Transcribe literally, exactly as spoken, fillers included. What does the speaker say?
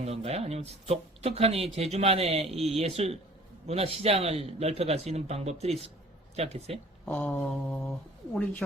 건가요? 아니면 독특한 이 제주만의 이 예술 문화 시장을 넓혀갈 수 있는 방법들이 있지 않겠어요? 어, 우리.